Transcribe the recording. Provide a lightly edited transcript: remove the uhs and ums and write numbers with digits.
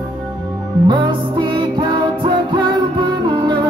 Mesti kau takkan pernah.